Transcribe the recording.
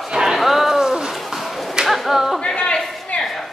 Oh. Uh-oh. Here, guys, come here.